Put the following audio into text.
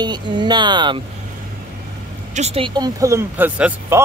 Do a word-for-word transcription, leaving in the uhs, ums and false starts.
Nan. Just eat Oompa Loompas as far.